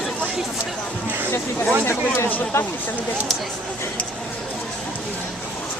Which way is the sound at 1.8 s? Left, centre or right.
Left.